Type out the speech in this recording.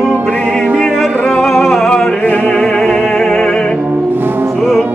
Sublimi e rare.